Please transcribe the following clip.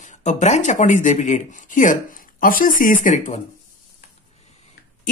A branch account is debited. Here option C is correct one.